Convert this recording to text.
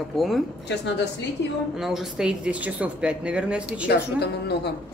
Знакомы. Сейчас надо слить его. Она уже стоит здесь часов 5, наверное, если честно. Да, что-то мы много.